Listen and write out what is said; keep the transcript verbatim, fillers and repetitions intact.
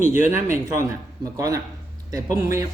มีเยอะนะแมงช่อนอ่ะเมื่อก่อนอ่ะ แต่ผมไม่